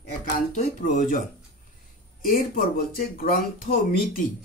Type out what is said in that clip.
একান্তই প্রয়োজন। এরপর বলছে গ্রন্থমিতি।